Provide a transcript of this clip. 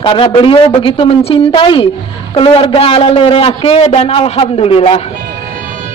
Karena beliau begitu mencintai keluarga Alalere ake dan alhamdulillah.